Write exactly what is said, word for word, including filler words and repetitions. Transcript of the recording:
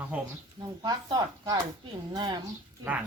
หม หนึ่งพักทอดไก่ปิ้งแหนม ล่าง